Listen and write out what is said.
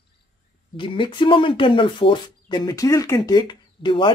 The maximum internal force the material can take divided